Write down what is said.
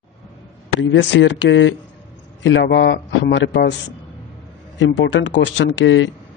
Previous year के अलावा हमारे पास इम्पोर्टेंट क्वेश्चन के।